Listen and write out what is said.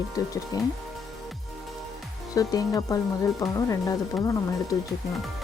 எடுத்து வச்சுருக்கேன். ஸோ தேங்காய் பால் முதல் பாலும் ரெண்டாவது பாலும் நம்ம எடுத்து வச்சுக்கலாம்.